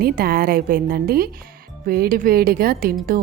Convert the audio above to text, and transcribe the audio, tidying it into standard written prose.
తయారైపోయిందండి. వేడి వేడిగా తింటూ.